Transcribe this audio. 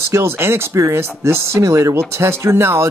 Skills and experience, this simulator will test your knowledge.